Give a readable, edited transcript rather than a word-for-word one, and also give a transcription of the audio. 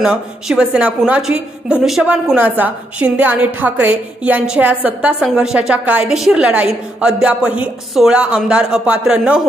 शिवसेना कुणाची, धनुष्यबाण कुणाचा? शिंदे आणि ठाकरे यांच्या या सत्ता संघर्षाच्या कायदेशीर लढाईत अद्यापही 16 आमदार अपात्र न.